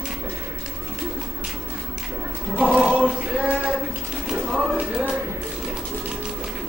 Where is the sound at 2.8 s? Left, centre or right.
Centre.